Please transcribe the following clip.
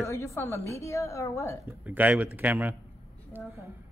Are you from a media or what? The guy with the camera. Yeah, okay.